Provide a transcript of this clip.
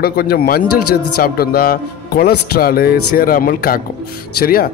கொஞ்சம் மஞ்சள் சேர்த்து சாப்பிட்டு வந்தால் கொலஸ்ட்ராலு சேராமல் காக்கும். சரியா?